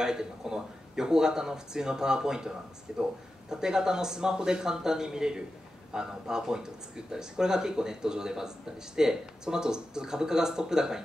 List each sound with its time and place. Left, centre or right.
0.0 s speech: centre